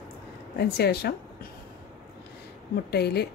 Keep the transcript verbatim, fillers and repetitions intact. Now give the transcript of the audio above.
അതിന് ശേഷം മുട്ടയിൽ.